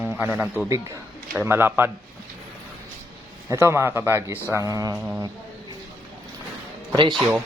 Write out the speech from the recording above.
Ano ng tubig. Kaya malapad. Ito mga kabagis, ang presyo.